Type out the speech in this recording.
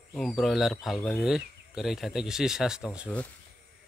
Broiler phalbaiwi kwrwi kha tei kisa sas tongsu.